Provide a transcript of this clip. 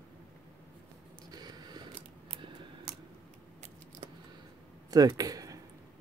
Так.